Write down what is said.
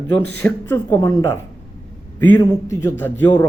একজন sector commander বীর মুক্তিযোদ্ধা জিয়াউর।